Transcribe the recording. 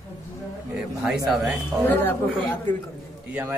ये भाई साहब हैं और ये हमारे।